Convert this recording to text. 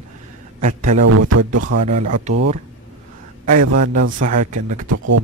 التلوث والدخان والعطور. أيضا ننصحك أنك تقوم.